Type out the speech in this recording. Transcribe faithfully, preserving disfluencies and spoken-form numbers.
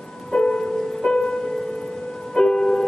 (no speech)